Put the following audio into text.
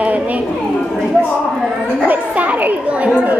Which side are you going to?